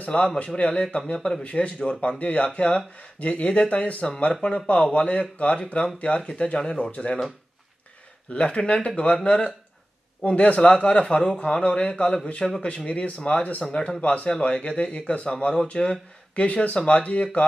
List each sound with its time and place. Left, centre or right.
0.1 s speech: left
4.3 s speech: left
8.3 s speech: left